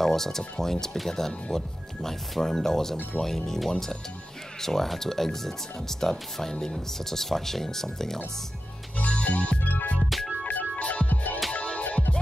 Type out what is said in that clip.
I was at a point bigger than what my firm that was employing me wanted. So I had to exit and start finding satisfaction in something else.